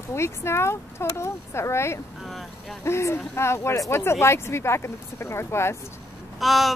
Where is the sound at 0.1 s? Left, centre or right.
Left.